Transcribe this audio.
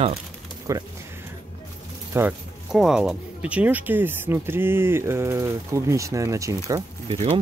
А, куре. Так, коала. Печенюшки, внутри клубничная начинка. Берем.